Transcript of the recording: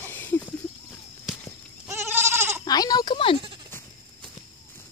I know, come on.